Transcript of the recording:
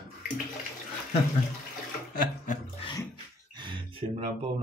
Sembra un po'